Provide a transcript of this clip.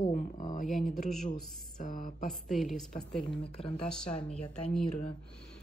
Я не дружу с пастелью, с пастельными карандашами, я тонирую.